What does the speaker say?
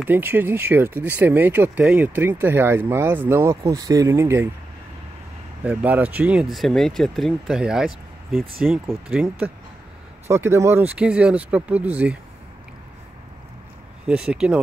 Tem que ser de enxerto. De semente eu tenho R$ 30, mas não aconselho ninguém. É baratinho, de semente é R$ 30, 25 ou 30. Só que demora uns 15 anos para produzir. Esse aqui não.